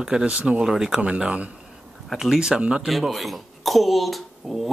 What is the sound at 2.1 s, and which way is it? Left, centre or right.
Speech, centre.